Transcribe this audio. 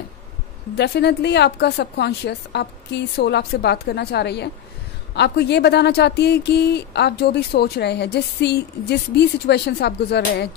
definitely आपका subconscious, आपकी soul आपसे बात करना चाह रही है, आपको ये बताना चाहती है कि आप जो भी सोच रहे हैं, जिस भी सिचुएशन से आप गुजर रहे हैं,